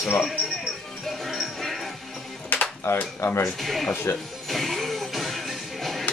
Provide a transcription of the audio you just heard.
Alright, I'm ready. Oh shit.